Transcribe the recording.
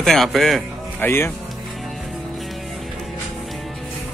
यहाँ पे आइए।